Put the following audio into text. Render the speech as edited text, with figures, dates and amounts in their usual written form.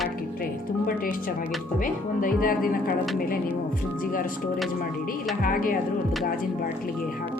ಹಾಕಿಟ್ರೆ ತುಂಬ ಟೇಸ್ಟ್ ಚೆನ್ನಾಗಿರ್ತವೆ. ಒಂದು 5-6 ದಿನ ಕಳೆದ ಮೇಲೆ ನೀವು ಫ್ರಿಜ್ಜಿಗಾರು ಸ್ಟೋರೇಜ್ ಮಾಡಿಡಿ, ಇಲ್ಲ ಹಾಗೆ ಆದರೂ ಒಂದು ಗಾಜಿನ ಬಾಟ್ಲಿಗೆ ಹಾಕಿ.